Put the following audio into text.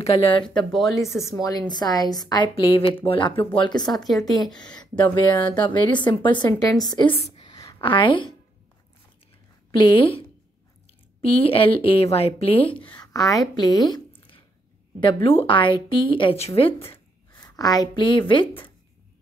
Color. The ball is small in size. I play with ball. आप लोग ball के साथ खेलते हैं। The very simple sentence is I play, PLAY play, I play, WITH with, I play with.